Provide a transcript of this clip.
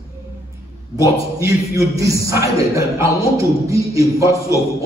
But if you decided that I want to be a vessel of